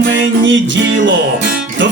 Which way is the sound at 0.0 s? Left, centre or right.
Right.